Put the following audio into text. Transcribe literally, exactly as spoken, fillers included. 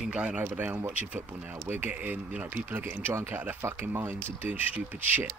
Going over there and watching football now. We're getting, you know, people are getting drunk out of their fucking minds and doing stupid shit.